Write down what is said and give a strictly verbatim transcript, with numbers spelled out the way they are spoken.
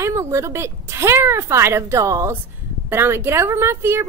I'm a little bit terrified of dolls, but I'm gonna get over my fear.